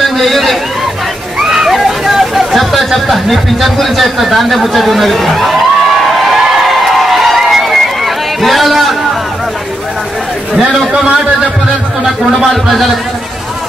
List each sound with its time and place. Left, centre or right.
0.2 s speech: centre
1.4 s speech: centre
6.7 s crowd: centre
7.7 s run: centre
10.9 s a man's voice: right